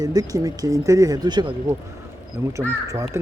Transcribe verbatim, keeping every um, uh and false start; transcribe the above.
느낌 있게 인테리어 해 두셔가지고 너무 좀 좋았던.